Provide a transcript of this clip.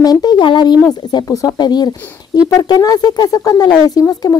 Ya la vimos, se puso a pedir. ¿Y por qué no hace caso cuando le decimos que